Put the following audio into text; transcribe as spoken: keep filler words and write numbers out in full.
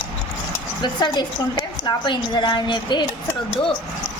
Mixer తీసుకుంటే flop అయింది కదా అని చెప్పి మిక్సర్ వద్దు.